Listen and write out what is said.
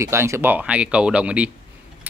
Thì các anh sẽ bỏ hai cái cầu đồng này đi.